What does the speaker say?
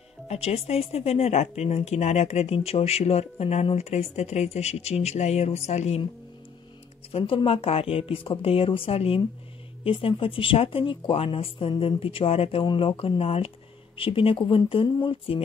Acesta este venerat prin închinarea credincioșilor în anul 335 la Ierusalim. Sfântul Macarie, episcop de Ierusalim, este înfățișat în icoană, stând în picioare pe un loc înalt și binecuvântând mulțimea.